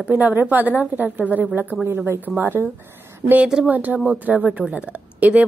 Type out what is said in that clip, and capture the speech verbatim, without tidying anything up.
பின் அவரை பதினான்கு நாட்கள் வரை விளக்கமறியலில் வைக்குமாறு நீதிமன்றம் உத்தரவிட்டுள்ளது. இதே.